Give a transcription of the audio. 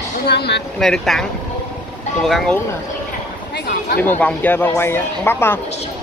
Ngon mà. Cái này được tặng. Khu vực ăn uống nè. Đi một vòng chơi bao quay á. Ăn bắp không?